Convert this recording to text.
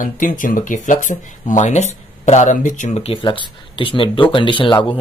अंतिम चुंबकीय flux minus प्रारंभिक चुंबकीय फ्लक्स। तो इसमें दो कंडीशन लागू।